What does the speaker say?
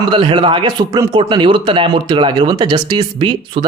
ಆರಂಭದಲ್ಲಿ ಹೇಳಿದ ಹಾಗೆ ಸುಪ್ರೀಂ ಕೋರ್ಟ್ನ ನಿವೃತ್ತ ನ್ಯಾಯಮೂರ್ತಿಗಳಾಗಿರುವಂಥ ಜಸ್ಟಿಸ್ ಬಿ.